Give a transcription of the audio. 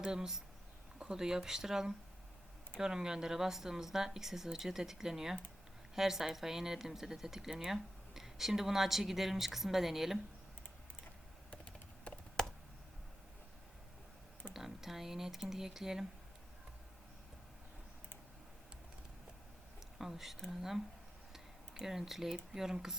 Aldığımız kodu yapıştıralım. Yorum göndere bastığımızda XSS açığı tetikleniyor. Her sayfayı yenilediğimizde de tetikleniyor. Şimdi bunu açığı giderilmiş kısımda deneyelim. Buradan bir tane yeni etkinlik ekleyelim. Oluşturalım. Görüntüleyip yorum kısmı.